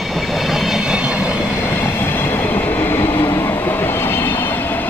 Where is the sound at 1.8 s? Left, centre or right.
Left.